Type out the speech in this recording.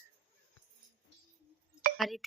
বাড়ি।